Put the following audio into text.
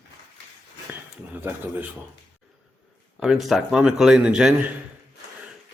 No tak to wyszło. A więc tak, mamy kolejny dzień.